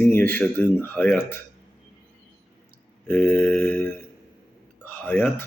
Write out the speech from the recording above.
Yaşadığın hayat, hayat.